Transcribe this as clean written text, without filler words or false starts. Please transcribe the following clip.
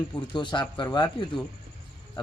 પૂરતો સાફ કરવા આપ્યું હતું.